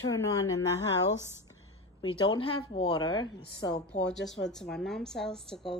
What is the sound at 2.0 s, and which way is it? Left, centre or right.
Speech, centre.